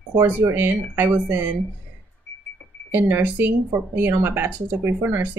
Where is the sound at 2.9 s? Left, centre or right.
Right.